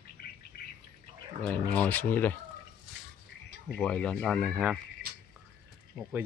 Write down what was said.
Đây, ngồi xuống dưới đây. Quay lên anh này ha. Một cái.